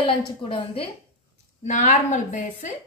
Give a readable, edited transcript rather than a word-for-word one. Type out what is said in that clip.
Lunch கூட வந்து normal base.